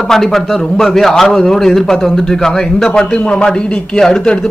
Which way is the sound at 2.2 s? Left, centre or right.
Centre.